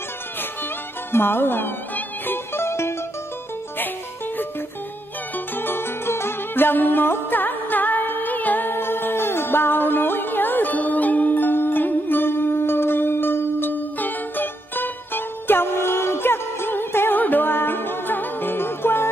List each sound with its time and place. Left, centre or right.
1.1 s music: left
5.6 s music: left